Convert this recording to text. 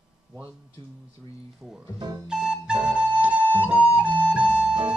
1, 2, 3, 4.